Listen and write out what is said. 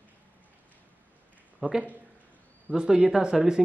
Okay दोस्तों, ये था सर्विसिंग।